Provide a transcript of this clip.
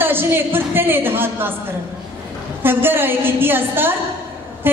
Jinê Kurd tenê dihat naskirin. Tevgera Yekîtiya Star.